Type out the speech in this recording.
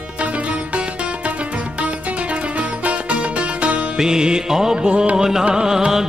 Pe Abala.